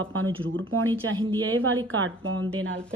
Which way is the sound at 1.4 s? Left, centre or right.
Right.